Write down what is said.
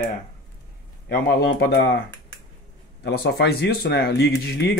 É uma lâmpada, ela só faz isso, né? Liga e desliga.